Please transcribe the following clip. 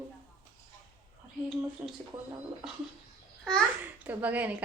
अरे, emergency call लागला. तर बघा.